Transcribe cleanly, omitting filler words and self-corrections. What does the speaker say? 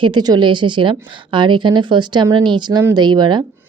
খেতে চলে এসেছিলাম। আর এখানে ফার্স্টে আমরা নিয়েছিলাম দই বড়া।